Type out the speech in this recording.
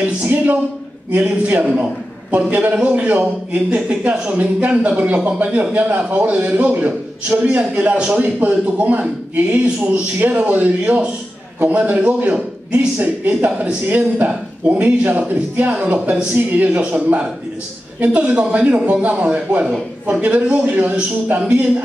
El cielo ni el infierno. Porque Bergoglio, y en este caso me encanta porque los compañeros que hablan a favor de Bergoglio se olvidan que el arzobispo de Tucumán, que es un siervo de Dios como es Bergoglio, dice que esta presidenta humilla a los cristianos, los persigue y ellos son mártires. Entonces, compañeros, pongámonos de acuerdo, porque Bergoglio en su también